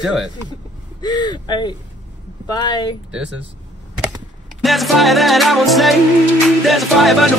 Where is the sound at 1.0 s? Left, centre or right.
Centre.